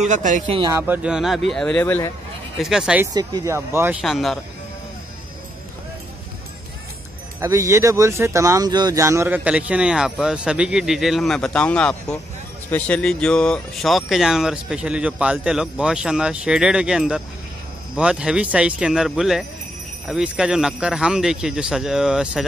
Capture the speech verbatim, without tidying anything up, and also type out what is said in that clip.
का कलेक्शन यहाँ पर जो है ना अभी अवेलेबल है। इसका साइज़ चेक कीजिए आप, बहुत शानदार। अभी ये जो बुल्स है, तमाम जो जानवर का कलेक्शन है यहाँ पर, सभी की डिटेल मैं बताऊंगा आपको। स्पेशली जो शौक़ के जानवर, स्पेशली जो पालते लोग, बहुत शानदार शेडेड के अंदर, बहुत हैवी साइज़ के अंदर बुल है। अभी इसका जो नक्कर हम देखिए, जो सजा सजा।